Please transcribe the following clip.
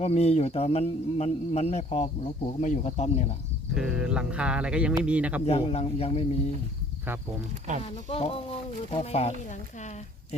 ก็มีอยู่แต่มันไม่พอหลวงปู่ก็มาอยู่กระต๊อบนี่แหละ คือหลังคาอะไรก็ยังไม่มีนะครับ ยังไม่มี ครับผม ค่ะหนูก็งงๆอยู่ทำไมไม่มีหลังคา